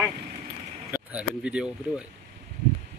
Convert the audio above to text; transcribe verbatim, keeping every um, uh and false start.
ถ่ายเป็นวิดีโอไปด้วย